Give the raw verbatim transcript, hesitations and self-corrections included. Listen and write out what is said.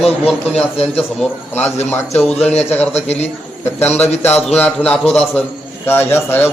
मग बोलतो मी असं यांच्यासमोर, पण आज हे मागच्या उजळणी याच्याकरता केली तर त्यांना बी त्या जुन्या आठवणी आठवत असेल का ह्या सगळ्या.